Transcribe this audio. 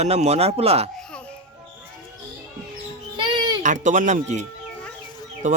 তোমার নাম মনার পোলা? আর তোমার নাম কি? তোমার?